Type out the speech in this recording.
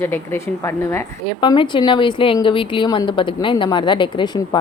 Decoration பண்ணுவேன். எப்போவுமே சின்ன வயசில் எங்கள் வீட்லேயும் வந்து பார்த்திங்கன்னா இந்த மாதிரி தான் டெக்கரேஷன்.